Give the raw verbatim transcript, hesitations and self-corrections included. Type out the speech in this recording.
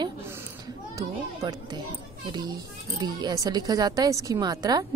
तो पढ़ते हैं री री ऐसा लिखा जाता है, इसकी मात्रा।